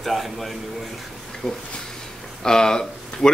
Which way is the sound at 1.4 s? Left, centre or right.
Centre.